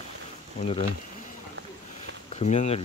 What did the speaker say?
오늘은 금연을.